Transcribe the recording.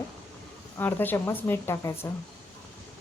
अर्धा चम्मच मीठ टाकायचं.